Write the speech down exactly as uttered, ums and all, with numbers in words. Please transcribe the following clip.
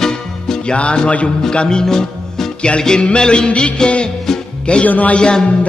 Ya no hay un camino que alguien me lo indique que yo no haya andado.